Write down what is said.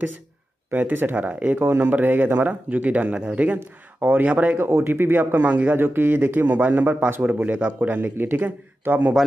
35 18, एक और नंबर रह गया था हमारा जो कि डालना था, ठीक है। और यहाँ पर एक OTP भी आपका मांगेगा, जो कि देखिए mobile number password बोलेगा आपको डालने के लिए, ठीक है। तो आप मोबाइल